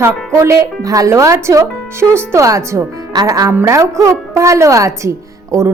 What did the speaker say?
সকলে ভালো আছো, সুস্থ আছো, আর আমরাও খুব ভালো আছি। অরুণ।